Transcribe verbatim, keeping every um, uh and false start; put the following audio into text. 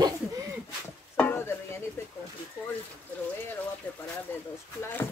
Solo de rellenito y con frijol, pero ella lo va a preparar de dos clases.